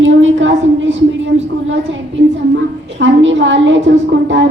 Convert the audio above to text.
New Vikas English medium స్కూల్లో చేర్పించమ్మా, అన్నీ వాళ్ళే చూసుకుంటారు.